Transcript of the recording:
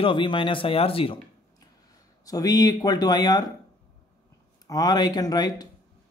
V minus IR 0. So V equal to IR, R I can write.